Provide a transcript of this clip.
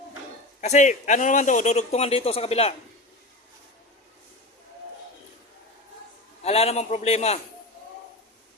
Kasi ano naman to, dudugtungan dito sa kabila. Wala namang problema.